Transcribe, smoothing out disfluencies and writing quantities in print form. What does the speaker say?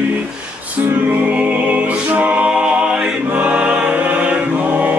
Слушайме.